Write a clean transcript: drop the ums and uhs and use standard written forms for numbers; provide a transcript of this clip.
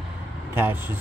Attaches.